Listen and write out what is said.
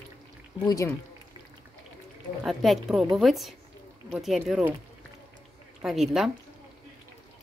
Будем опять пробовать. Вот я беру повидло.